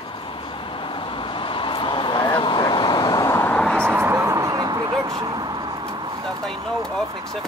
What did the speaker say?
This is the only reproduction that I know of, except